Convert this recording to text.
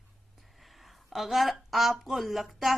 अगर आपको लगता